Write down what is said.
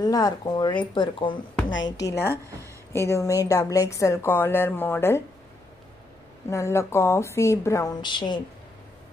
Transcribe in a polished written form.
இருக்கும், உழைப்பு இருக்கும் நைட்டியில். இதுவுமே XXL collar model, நல்ல coffee brown shade.